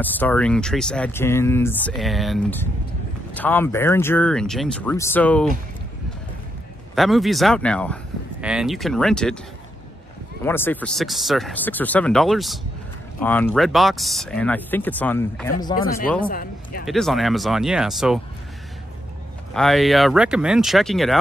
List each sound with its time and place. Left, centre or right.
0.0 s speech: centre
7.0 s speech: centre
10.4 s speech: centre
16.3 s speech: left
16.8 s speech: centre
19.5 s speech: centre